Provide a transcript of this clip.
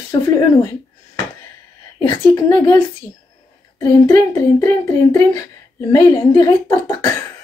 شوف العنوان يا أختي، كنا جالسين ترين ترين ترين ترين ترين ترين، الميل عندي غيطرطق.